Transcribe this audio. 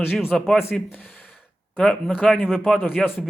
Ножі в запасі. На крайній випадок я собі.